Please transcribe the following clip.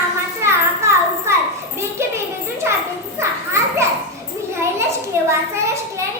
मात्रा, आकार, उकार, बेके बे, बेदून चार, बेदून सहा, हा अभ्यास. मी लिहायला शिकले, वाचायला शिकले आणि.